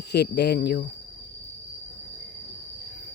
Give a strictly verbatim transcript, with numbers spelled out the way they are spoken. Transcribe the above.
เขตแดนอยู่